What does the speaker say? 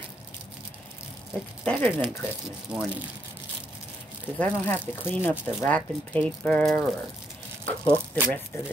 It's better than Christmas morning, because I don't have to clean up the wrapping paper or cook the rest of the